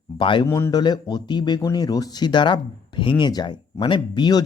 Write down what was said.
বায়ুমণ্ডলে অতিবেগুনি রশ্মি দ্বারা ভেঙে যায়, মানে।